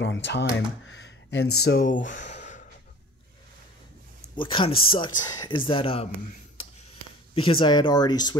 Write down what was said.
On time. And so what kind of sucked is that because I had already switched.